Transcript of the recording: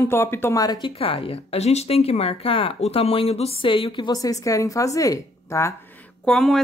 Um top tomara que caia. A gente tem que marcar o tamanho do seio que vocês querem fazer, tá? Como